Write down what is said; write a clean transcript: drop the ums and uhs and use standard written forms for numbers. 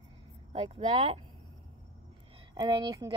Like that. And then you can go